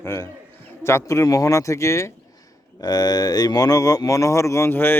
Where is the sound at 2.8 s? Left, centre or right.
Left.